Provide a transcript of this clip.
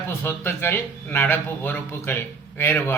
சொத்துக்கள், நடப்பு பொறுப்புகள் வேறுபாடு.